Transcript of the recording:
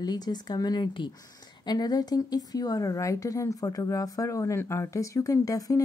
Religious community. Another thing, if you are a writer and photographer or an artist, you can definitely